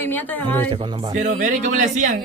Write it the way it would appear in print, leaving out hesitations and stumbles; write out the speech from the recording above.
Anduviste con Don Bar. Quiero ver, ¿y cómo le decían?